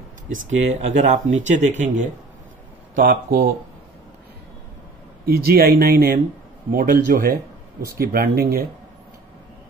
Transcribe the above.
इसके अगर आप नीचे देखेंगे तो आपको EGI9M model जो है उसकी ब्रांडिंग है।